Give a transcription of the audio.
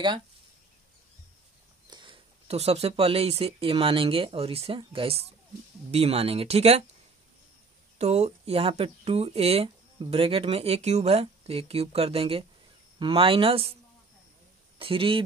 तो सबसे पहले इसे ए मानेंगे और इसे गाइस बी मानेंगे, ठीक है। तो यहाँ पे 2a bracket में ए क्यूब है तो ए क्यूब कर देंगे, माइनस 3।